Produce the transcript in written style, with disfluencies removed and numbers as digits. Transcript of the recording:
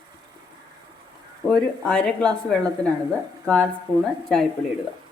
ഒരു അര glass വെള്ളത്തിനാണിത്. 1/4 spoon ചായപ്പൊടി ഇടുക.